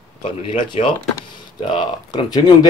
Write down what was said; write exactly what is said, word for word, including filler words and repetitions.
아까 눌렸죠. 자, 그럼 적용돼.